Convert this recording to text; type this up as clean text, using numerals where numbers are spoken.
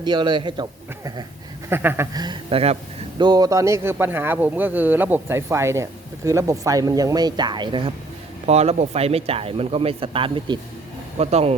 เดียวเลยให้จบ นะครับ ดูตอนนี้คือปัญหาผมก็คือระบบสายไฟเนี่ยก็คือระบบไฟมันยังไม่จ่ายนะครับ พอระบบไฟไม่จ่ายมันก็ไม่สตาร์ทไม่ติด ก็ต้อง